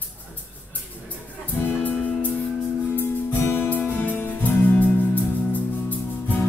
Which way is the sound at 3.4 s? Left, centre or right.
Left.